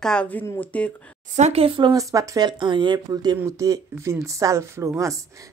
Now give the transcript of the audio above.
ka vin moute san ke Florence pat fè l anyen pou l te moute vin sal Florence.